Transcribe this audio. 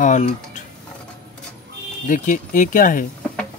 देखिए ये क्या है?